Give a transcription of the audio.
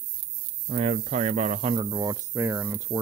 I have probably about 100 watts there, and it's working.